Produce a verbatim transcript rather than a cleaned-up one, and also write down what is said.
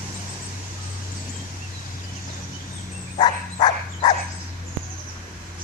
(no speech)